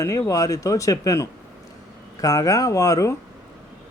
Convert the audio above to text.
వారితో చెప్పెను. కాగా వారు.